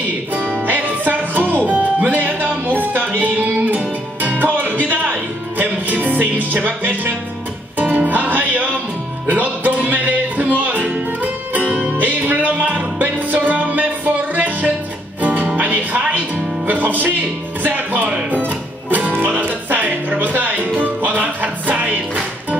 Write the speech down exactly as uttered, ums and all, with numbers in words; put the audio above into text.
איך צרחו בני אדם מופתעים, כל גידיי הם חיצים שבקשת, היום לא דומה לאתמול. אם לומר בצורה מפורשת, אני חי וחופשי, זה הכל. עונת הציד, רבותיי, עונת הציד.